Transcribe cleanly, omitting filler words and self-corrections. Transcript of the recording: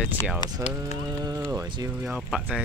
脚车我就要摆在。